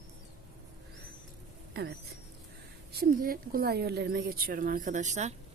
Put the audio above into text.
Evet. Şimdi gulayyörlerime geçiyorum arkadaşlar.